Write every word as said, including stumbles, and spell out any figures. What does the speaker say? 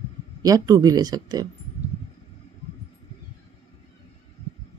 या टू भी ले सकते हैं।